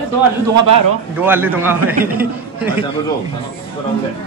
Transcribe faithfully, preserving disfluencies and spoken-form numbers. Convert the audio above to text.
Do alu donga ba ro. Do alu donga.